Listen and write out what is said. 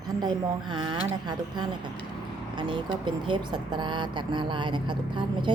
ท่านใดมองหานะคะ ทุกท่านนะคะ อันนี้ก็เป็นเทพสัตราจากนารายณ์นะคะ ทุกท่านไม่ใช่